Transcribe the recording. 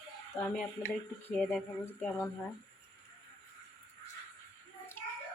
তো আমি আপনাদের একটু খেয়ে দেখাবো যে কেমন হয়।